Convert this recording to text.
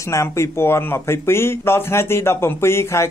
ឆ្នាំ2022 ដល់ថ្ងៃទី17ខែ។